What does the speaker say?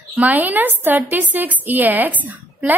Minus 36x plus.